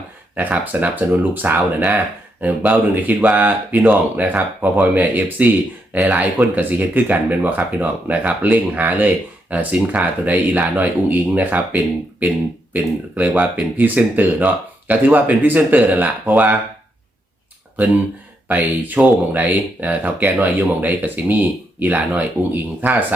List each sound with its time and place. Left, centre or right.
0.3 s speech: right
18.4 s speech: right